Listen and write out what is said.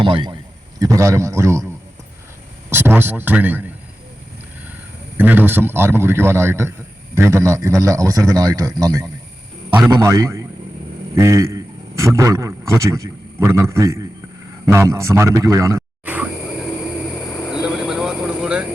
ഇപ്രകാരം ഒരു sports training ഇന്നേ ദിവസം ആരംഭം കുറിക്കുവാനായിട്ട് ദൈവം തന്ന ഈ നല്ല അവസരത്തിനായിട്ട് നന്ദി. ആരംഭമായി ഈ ഫുട്ബോൾ കോച്ചിങ് ഇവിടെ നടത്തി നാം സമാരംഭിക്കുകയാണ്. നല്ല വലിയ മനോഭാവത്തോടും കൂടെ.